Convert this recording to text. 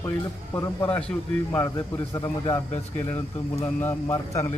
पहिले परंपरा अशी होती, म्हाळदे परिसरामध्ये अभ्यास केल्यानंतर मुलांना मार्क चांगले.